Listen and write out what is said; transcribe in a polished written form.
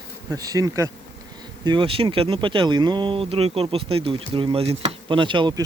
Вощинка. Дві вощинки, одну потягли, ну, другий корпус знайдуть, другий магазин. Поначалу пішов.